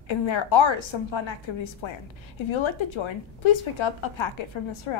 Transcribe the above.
And there are some fun activities planned. If you would like to join, please pick up a packet from Ms.